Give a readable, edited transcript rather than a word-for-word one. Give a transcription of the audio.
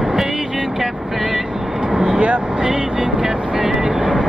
Asian Cafe. Yep. Asian Cafe.